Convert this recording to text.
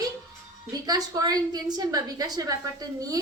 বিকাশ করার ইন্টেনশন বা বিকাশের ব্যাপারটা নিয়ে।